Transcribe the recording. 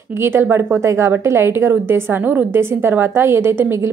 గీతలు పడిపోతాయి కాబట్టి లైట్గా రుద్దేశాను. రుద్దేసిన తర్వాత ఏదైతే మిగిలి